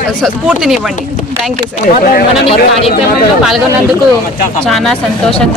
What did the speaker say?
స్ఫూర్తినివ్వండి. Thank you sir. మనం ఈ కార్యక్రమంలో పాల్గొన్నందుకు చాలా సంతోషంగా.